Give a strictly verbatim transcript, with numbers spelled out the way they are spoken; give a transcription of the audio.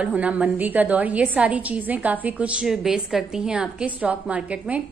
होना, मंदी का दौर, ये सारी चीजें काफी कुछ बेस करती हैं आपके स्टॉक मार्केट में।